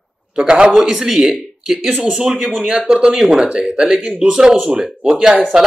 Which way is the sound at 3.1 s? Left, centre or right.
Centre.